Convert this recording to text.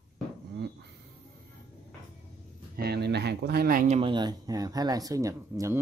Hàng này là hàng của Thái Lan nha mọi người, hàng Thái Lan xứ Nhật, những.